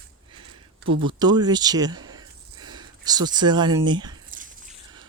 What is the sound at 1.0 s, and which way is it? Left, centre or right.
Speech, centre.